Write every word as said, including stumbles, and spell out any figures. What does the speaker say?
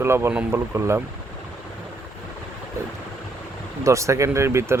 অবলম্বন করলাম। দশ সেকেন্ডের ভিতরে।